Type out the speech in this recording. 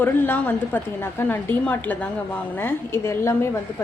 பொருள்லாம் வந்து பார்த்திங்கனாக்கா நான் டிமார்ட்டில் தாங்க வாங்கினேன். இது எல்லாமே வந்து.